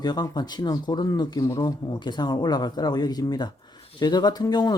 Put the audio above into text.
격앙판 치는 그런 느낌으로 개상을 올라갈 거라고 여겨집니다. 저희들 같은 경우는.